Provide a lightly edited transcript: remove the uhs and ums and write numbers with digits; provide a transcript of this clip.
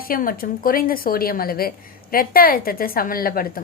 மற்றும் குறைந்த சோடியம் அளவு இரத்த அழுத்தத்தை சமநிலைப்படுத்தும்.